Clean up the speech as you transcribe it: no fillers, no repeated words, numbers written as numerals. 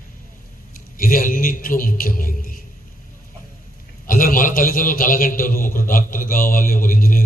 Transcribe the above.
ఇది అన్నిట్లో ముఖ్యమైనది. అందరు మన తల్లిదండ్రులు కలగంటారు, ఒకరు డాక్టర్ కావాలి, ఒకరు ఇంజనీర్.